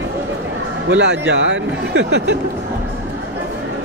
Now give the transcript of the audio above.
Wala dyan.